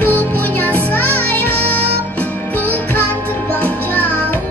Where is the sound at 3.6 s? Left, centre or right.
Left.